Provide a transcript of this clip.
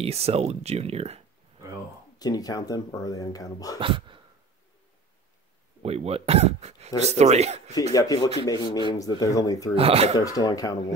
Cell Jr. Oh. Can you count them, or are they uncountable? Wait, what? There's three. Yeah, people keep making memes that there's only three, but they're still uncountable.